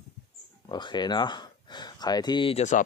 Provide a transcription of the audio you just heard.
โอเคเนาะใครที่จะสอบ